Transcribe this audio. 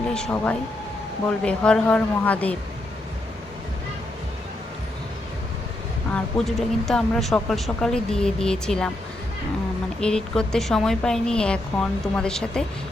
সবাই বলবে হর হর মহাদেব। আর পুজোটা কিন্তু আমরা সকাল সকালই দিয়ে দিয়েছিলাম, মানে এডিট করতে সময় পাইনি, এখন তোমাদের সাথে।